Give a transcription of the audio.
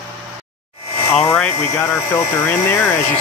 All right, we got our filter in there. As you